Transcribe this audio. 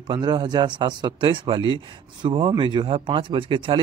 15,723 वाली सुबह में जो है 5:40।